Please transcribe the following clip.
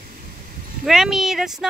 Grammy, that's not.